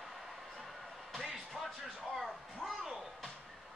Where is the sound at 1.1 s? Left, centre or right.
Centre.